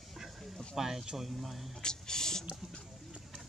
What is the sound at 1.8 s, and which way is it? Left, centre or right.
Speech, left.